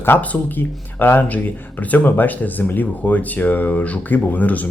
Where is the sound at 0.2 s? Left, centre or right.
Left.